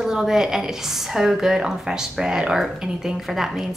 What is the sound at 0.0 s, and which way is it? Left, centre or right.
A woman's voice, centre.